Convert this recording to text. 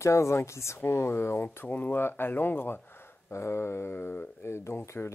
15 qui seront en tournoi à Langres. Et donc